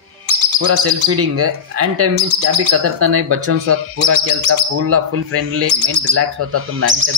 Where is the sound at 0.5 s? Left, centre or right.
Right.